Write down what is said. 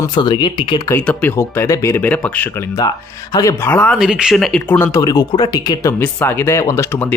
ಸಂಸದರಿಗೆ ಟಿಕೆಟ್ ಕೈತಪ್ಪಿ ಹೋಗ್ತಾ ಇದೆ ಬೇರೆ ಬೇರೆ ಪಕ್ಷಗಳಿಂದ. ಹಾಗೆ ಬಹಳ ನಿರೀಕ್ಷೆಯನ್ನು ಇಟ್ಕೊಂಡಂಥವರಿಗೂ ಕೂಡ ಟಿಕೆಟ್ ಮಿಸ್ ಆಗಿದೆ. ಒಂದಷ್ಟು ಮಂದಿ.